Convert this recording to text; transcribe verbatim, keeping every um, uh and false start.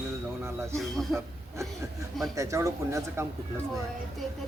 जाऊन आला असेल म्हणतात, पण त्याच्यावर पुण्याचं काम कुठलंच नाही. होय, ते तर.